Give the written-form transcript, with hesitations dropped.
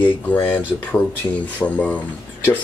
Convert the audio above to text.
8 grams of protein from just